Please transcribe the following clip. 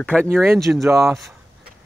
Cutting your engines off.